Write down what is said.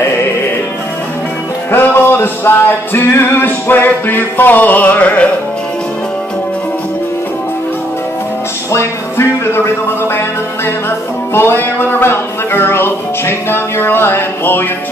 Come on aside, 2, square, 3, 4. Swing through to the rhythm of the band and then boy, run around the girl. Chain down your line, boy.